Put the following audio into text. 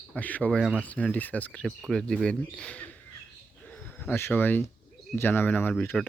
আর সবাই আমার চ্যানেলটি সাবস্ক্রাইব করে দিবেন, আর সবাই জানাবেন আমার ভিডিওটা।